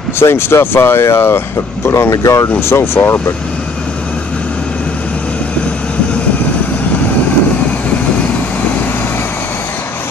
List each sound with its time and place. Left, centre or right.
0.2 s speech: left
1.9 s speech: left
2.6 s speech: left